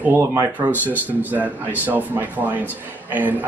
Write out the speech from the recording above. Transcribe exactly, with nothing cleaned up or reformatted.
All of my pro systems that I sell for my clients, and